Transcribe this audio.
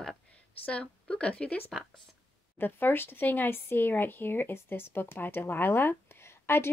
So we'll go through this box. The first thing I see right here is this book by Delilah. I do